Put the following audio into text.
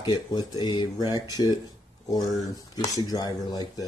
It with a ratchet or just a driver like this.